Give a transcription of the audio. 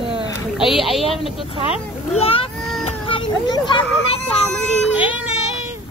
Are you having a good time? Yes, having a good time with my family.